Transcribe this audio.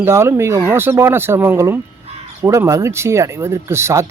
இருந்தாலும் மிக மோசமான சிரமங்களும் கூட மகிழ்ச்சியை அடைவதற்கு.